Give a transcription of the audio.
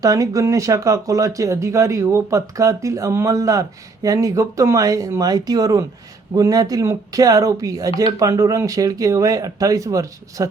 स्थानिक गुन्हे शाखा अकोलाचे अधिकारी व पथकातील अंमलदार यांनी गुप्त माहितीवरून गुन्ह्यातील मुख्य आरोपी अजय पांडुरंग शेळके, वय 28 वर्ष.